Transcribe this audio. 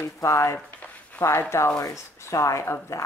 $5 shy of that.